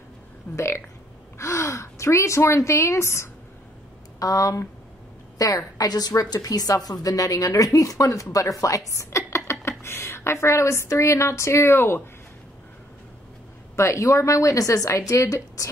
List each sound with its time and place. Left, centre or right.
0.6 s a woman's voice: left
4.2 s a woman's voice: left
13.7 s a woman's voice: left